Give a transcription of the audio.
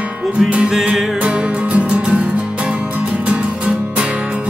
We'll be there.